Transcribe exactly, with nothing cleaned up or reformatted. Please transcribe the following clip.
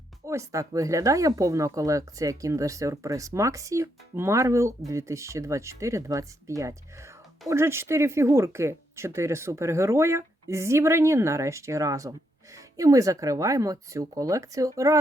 Ось так виглядає повна колекція Kinder Surprise Maxi Marvel дві тисячі двадцять четвертий двадцять п'ятий. Отже, чотири фігурки, чотири супергероя зібрані нарешті разом. І ми закриваємо цю колекцію разом.